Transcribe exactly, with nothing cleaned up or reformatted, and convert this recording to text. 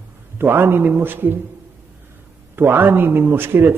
تعاني من مشكلة؟ تعاني من مشكلة.